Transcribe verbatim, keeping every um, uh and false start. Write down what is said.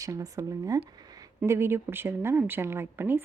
சொல்லுங்கள். இந்த வீடியோ பிடிச்சிருந்தா நம்ம சேனல் லைக் பண்ணி.